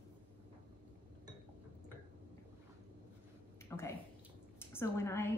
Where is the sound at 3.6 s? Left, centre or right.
Centre.